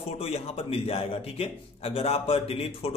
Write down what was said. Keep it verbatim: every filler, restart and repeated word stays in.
Photo यहाँ पर मिल जाएगा, ठीक है। अगर आप डिलीट फोटो।